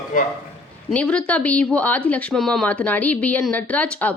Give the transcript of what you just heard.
ನಿವೃತ್ತ ಬಿಇಒ ಆದಿಲಕ್ಷ್ಮಮ್ಮ ಮಾತನಾಡಿ, ಬಿಎನ್ ನಟರಾಜ್.